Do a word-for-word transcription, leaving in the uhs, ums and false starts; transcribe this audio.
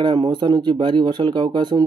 మోస్తరు నుంచి భారీ వర్షాలకు అవకాశం ఉంది.